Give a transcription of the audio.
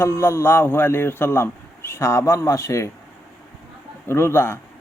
সাল্লাল্লাহু আলাইহি ওয়াসাল্লাম শাবান মাসে রোজা।